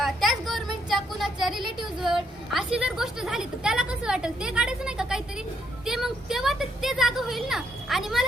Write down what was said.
त्याच गव्हर्नमेंटच्या कुणाच्या रिलेटिव्हजवर अशी जर गोष्ट झाली तर त्याला कसं वाटेल? ते काढायचं नाही का काहीतरी ते? मग तेव्हा तर ते जागा होईल ना. आणि मला.